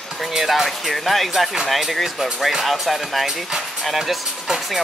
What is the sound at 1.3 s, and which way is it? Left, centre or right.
Speech, centre.